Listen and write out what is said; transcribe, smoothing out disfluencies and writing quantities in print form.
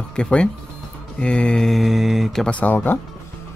¿Qué fue? ¿Qué ha pasado acá?